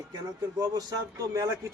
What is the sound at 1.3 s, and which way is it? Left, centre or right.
Speech, right.